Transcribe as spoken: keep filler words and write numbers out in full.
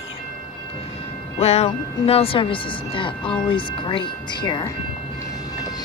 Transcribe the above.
Well, mail service isn't that always great here.